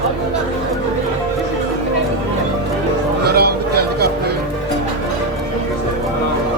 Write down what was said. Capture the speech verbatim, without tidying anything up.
Bunları aldık geldik atmaya.